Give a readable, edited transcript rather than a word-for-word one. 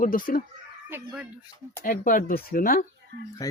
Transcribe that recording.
ধরছিল? একবার ধরছিল। একবার ধরছিল না?